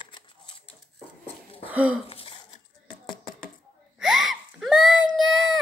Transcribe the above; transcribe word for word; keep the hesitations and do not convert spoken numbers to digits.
Mãe!